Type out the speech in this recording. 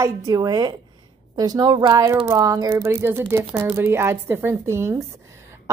I do it. There's no right or wrong. Everybody does it different. Everybody adds different things.